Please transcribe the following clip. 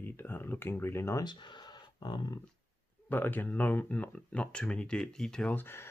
Looking really nice. But again, not too many details.